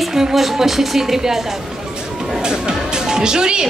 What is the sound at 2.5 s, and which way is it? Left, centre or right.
Music, centre.